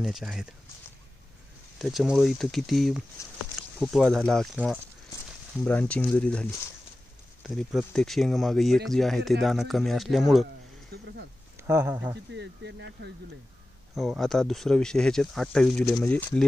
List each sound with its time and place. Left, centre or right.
0.0 s speech: centre
1.8 s speech: centre
3.2 s speech: centre
3.8 s speech: centre
10.9 s speech: right
11.6 s speech: centre
12.3 s speech: right
13.9 s speech: centre